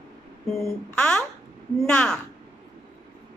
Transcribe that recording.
N, A, na.